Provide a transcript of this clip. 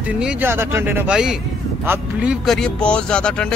इतनी ज़्यादा ठंड है ना भाई, आप बिलीव करिए बहुत ज़्यादा ठंड है।